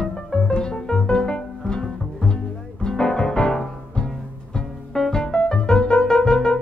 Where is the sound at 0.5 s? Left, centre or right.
Left.